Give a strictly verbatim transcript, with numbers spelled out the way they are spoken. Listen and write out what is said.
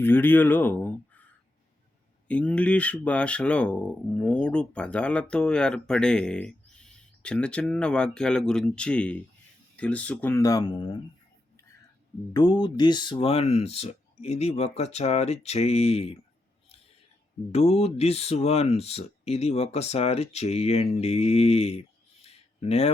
వీడియోలో ఇంగ్లీష్ భాషలో మూడు పదాలతో ఏర్పడే చిన్న చిన్న వాక్యాల గురించి తెలుసుకుందాము. Do this once. ఇది ఒకసారి చెయ్యి. Do this once. ఇది ఒకసారి చెయ్యండి.